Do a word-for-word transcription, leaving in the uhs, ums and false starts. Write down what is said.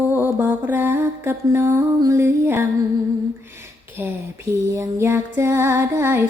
บอกรักกับน้องหรือยัง แค่เพียงอยากจะได้